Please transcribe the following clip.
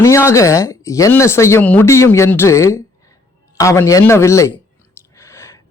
தனியாக என்ன செய்ய முடியும் என்று அவன் எண்ணவில்லை.